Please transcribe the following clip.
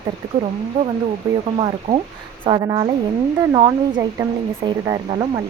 ரொம்ப வந்து உபயோகமாக இருக்கும். ஸோ அதனால் எந்த non veg item நீங்கள் செய்கிறதா இருந்தாலும் மல்லி.